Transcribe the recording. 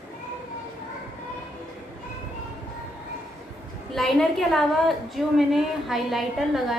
Liner के अलावा जो मैंने हाइलाइटर लगाया।